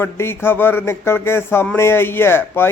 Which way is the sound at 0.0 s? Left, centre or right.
Left.